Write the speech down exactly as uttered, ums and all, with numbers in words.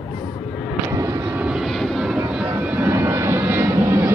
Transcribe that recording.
(no speech)